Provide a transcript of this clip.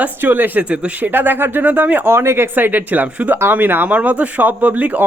বাস চলে এসেছে। তো সেটা দেখার জন্য তো আমি অনেক এক্সাইটেড ছিলাম। শুধু আমি না, আমার মতো সব পাবলিক।